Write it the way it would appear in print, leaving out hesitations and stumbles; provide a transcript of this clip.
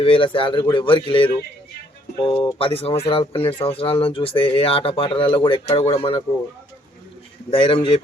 వేల శాలరీ కూడా ఎవరికి లేదు. ఓ 10 సంవత్సరాలు 12 సంవత్సరాల నుంచి చూస్తే ఏ ఆట పాటలలో కూడా ఎక్కడ కూడా మనకు ధైర్యం చెప్పి.